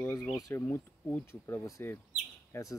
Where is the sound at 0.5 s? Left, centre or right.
Left.